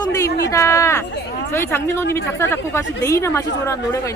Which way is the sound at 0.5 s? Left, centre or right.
Centre.